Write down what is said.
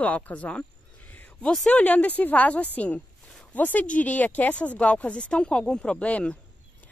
Glaucas, ó. Você olhando esse vaso assim, você diria que essas glaucas estão com algum problema?